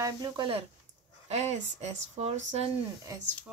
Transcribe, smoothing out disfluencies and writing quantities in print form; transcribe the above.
Blue color. S, S for sun, S for.